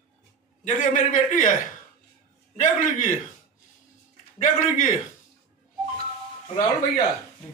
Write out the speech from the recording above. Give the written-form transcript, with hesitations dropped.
देखिए मेरी बेटी है, देख लीजिए, देख लीजिए राहुल भैया।